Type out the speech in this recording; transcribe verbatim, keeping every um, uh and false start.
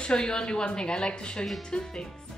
Show you only one thing. I like to show you two things.